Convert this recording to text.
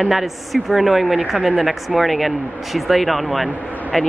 And that is super annoying when you come in the next morning and she's laid on one and you